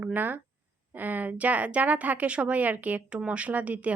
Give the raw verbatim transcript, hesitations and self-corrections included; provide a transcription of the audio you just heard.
না, যা যারা থাকে সবাই আর কি একটু মশলা দিতে।